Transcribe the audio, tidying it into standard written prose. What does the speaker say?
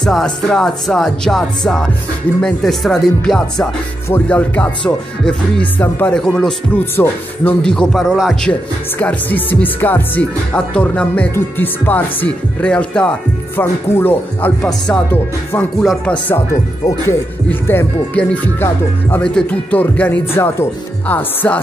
Strazza, giazza, in mente strade in piazza, fuori dal cazzo e free stampare come lo spruzzo, non dico parolacce, scarsissimi scarsi, attorno a me tutti sparsi, realtà, fanculo al passato, fanculo al passato, ok, il tempo pianificato, avete tutto organizzato,